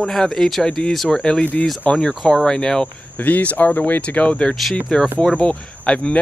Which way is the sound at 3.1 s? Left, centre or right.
Left.